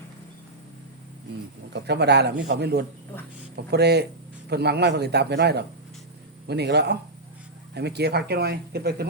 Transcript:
กับธรรมดาแหละมีเขาไม่หลุด ผู้ใดเพิ่นมักน้อยเพิ่นก็ตามไปน้อยดอก วันนี้ก็แล้วเอ้า ให้แม่เก๋พักจักหน่อยขึ้นไปขึ้น